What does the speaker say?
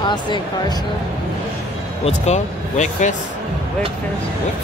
Austin Car Show. What's it called? Wekfest? Wekfest.